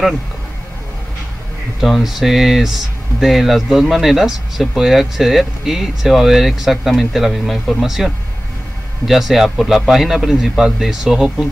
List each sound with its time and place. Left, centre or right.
1.8 s speech: centre